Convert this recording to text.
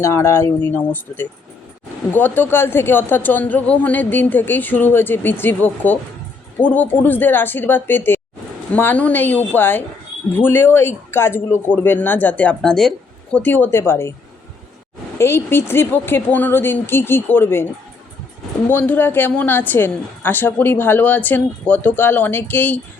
নারায়ণী নমস্তুতে। গতকাল থেকে অর্থাৎ চন্দ্রগ্রহণের দিন থেকেই শুরু হয়েছে পিতৃপক্ষ। পূর্বপুরুষদের আশীর্বাদ পেতে মানুন এই উপায়, ভুলেও এই কাজগুলো করবেন না, যাতে আপনাদের ক্ষতি হতে পারে। এই পিতৃপক্ষে 15 দিন কি কি করবেন? বন্ধুরা কেমন আছেন? আশা করি ভালো আছেন। গতকাল অনেকেই